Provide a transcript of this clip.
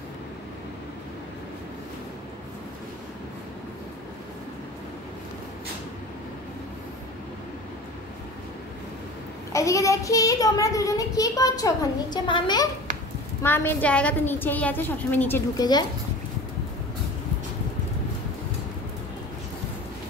এদিকে দেখি তোমরা দুজনে কি করছো ওখানে নিচে? মামের জায়গা তো নিচেই আছে, সবসময় নিচে ঢুকে যায়।